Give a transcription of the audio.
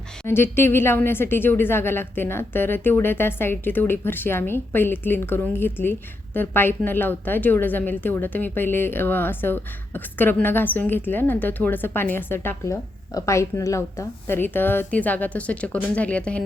म्हणजे TV लावण्यासाठी जेवढी जागा लागते ना, तर तेवढ्या त्या साईडची तेवढी फरशी आम्ही पहिले क्लीन करून घेतली. तर पाईप न लावता जेवढं जमेल तेवढं. तर मी पहिले असं स्क्रबनं घासून घेतलं, नंतर थोडंसं पाणी असं टाकलं पाईप न लावता. तर इथं ती जागा तर स्वच्छ करून झाली. आता.